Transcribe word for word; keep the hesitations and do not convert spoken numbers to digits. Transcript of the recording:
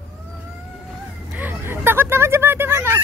Takot naman si Fatima na.